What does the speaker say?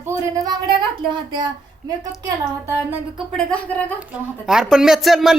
पोरीने बांगड्या घातल्या होत्या, मेकअप केला होता, नवी कपडे घागरा घातला होता. अरे पण मी चल.